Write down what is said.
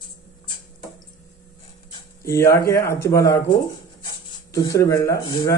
ఈ ఆకే అత్తిబలాకు, తుత్తురు బెళ్ళ.